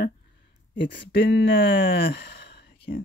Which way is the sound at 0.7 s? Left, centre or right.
Left.